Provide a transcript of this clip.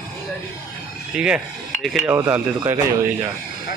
ठीक है, लेके जाओ डालते तो क्या क्या हो ये जा।